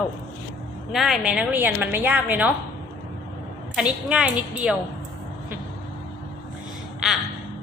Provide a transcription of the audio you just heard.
ง่ายไหมนักเรียนมันไม่ยากเลยเนาะ คณิตง่ายนิดเดียว อ่ะ